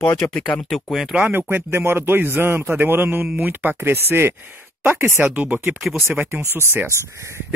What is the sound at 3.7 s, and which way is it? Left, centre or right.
Speech, right.